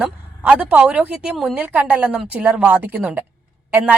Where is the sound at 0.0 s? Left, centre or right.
Right.